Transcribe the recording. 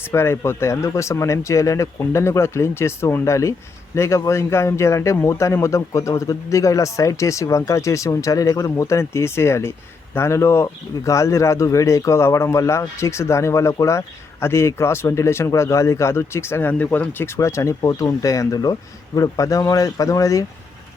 Expire అయిపోతాయి. అందుకోసం మనం ఏం చేయాలి అంటే కుండల్ని కూడా క్లీన్ చేస్తూ ఉండాలి. లేకపోతే ఇంకా ఏం చేయాలంటే మూతని మొత్తం కొద్దిగా ఇలా సైడ్ చేసి వంకర చేసి ఉంచాలి. లేకపోతే మూతని తీసేయాలి. దానిలో గాలి రాదు, వేడి ఎక్కువ అవ్వడం వల్ల చిక్స్ దానివల్ల కూడా అది క్రాస్ వెంటిలేషన్ కూడా గాలి కాదు చిక్స్ అని, అందుకోసం చిక్స్ కూడా చనిపోతూ ఉంటాయి అందులో. ఇప్పుడు 13వది.